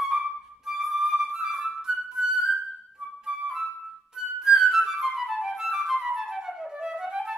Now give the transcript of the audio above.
(no speech)